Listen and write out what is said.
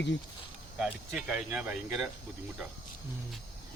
കടിച്ചു കഴിഞ്ഞാൽ ഭയങ്കര ബുദ്ധിമുട്ടാണ്.